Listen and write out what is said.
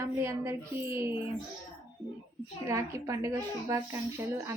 Family అందరికీ రాఖీ పండుగ శుభాకాంక్షలు.